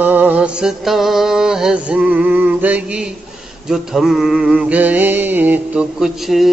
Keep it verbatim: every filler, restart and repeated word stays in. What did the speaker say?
दास्तां है जिंदगी, जो थम गए तो कुछ।